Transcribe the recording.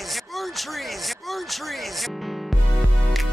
Burn trees! Burn trees!